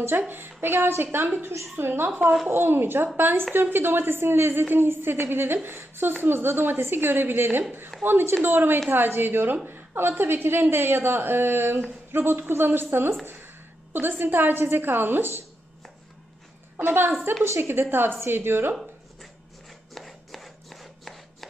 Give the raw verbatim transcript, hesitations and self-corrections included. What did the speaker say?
Ve gerçekten bir turşu suyundan farkı olmayacak. Ben istiyorum ki domatesin lezzetini hissedebilelim. Sosumuzda domatesi görebilelim. Onun için doğramayı tercih ediyorum. Ama tabii ki rende ya da e, robot kullanırsanız bu da sizin tercihinize kalmış. Ama ben size bu şekilde tavsiye ediyorum.